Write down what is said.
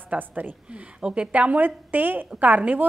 तास तरी. ओके, त्यामुळे ते कार्निवोर.